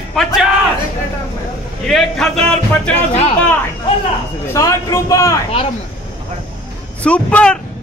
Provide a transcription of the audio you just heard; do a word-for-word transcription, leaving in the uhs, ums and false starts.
पचास, एक हजार पचास रुपए, साठ रुपए। सुपर।